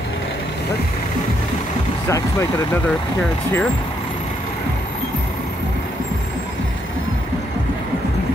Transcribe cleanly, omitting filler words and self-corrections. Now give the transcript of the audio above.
But Zach's making another appearance here.